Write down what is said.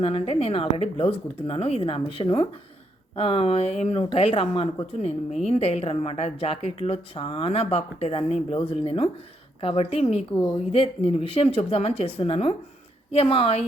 అంటే నేను already blouse కుడుతున్నాను. ఇది నా మిషను. ఏం నువ్వు టైలర్ అమ్మ అనుకోవచ్చు, నేను మెయిన్ టైలర్ అనమాట. జాకెట్లో చాలా బాగా కుట్టేదాన్ని బ్లౌజులు నేను. కాబట్టి మీకు ఇదే నేను విషయం చెబుదామని చేస్తున్నాను. ఏమో.